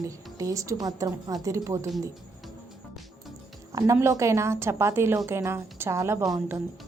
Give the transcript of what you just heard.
Taste మాత్రం అదిరిపోతుంది. అన్నంలోకైనా చపాతీలోకైనా చాలా బాగుంటుంది.